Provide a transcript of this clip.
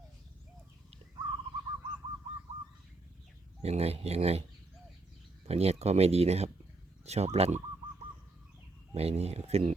ยังไงยังไง พะเนียดก็ไม่ดีนะครับ ชอบลั่น ใบนี้ขึ้น